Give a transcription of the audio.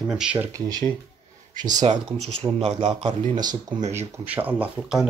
ما مشاركين شي، باش نساعدكم توصلوا لنا هذا العقار اللي يناسبكم ويعجبكم ان شاء الله في القناة.